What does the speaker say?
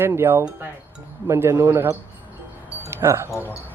ส้นเดียว มันจะนู้นนะครับ อ่ะ พอพอ